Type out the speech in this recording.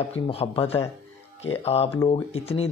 आपकी मोहब्बत है कि आप लोग इतनी।